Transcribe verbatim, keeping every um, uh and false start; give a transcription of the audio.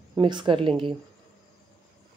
Mix कर लेंगे।